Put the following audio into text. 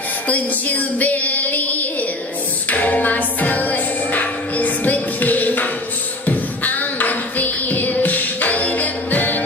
Would you believe my soul is wicked? I'm a thief.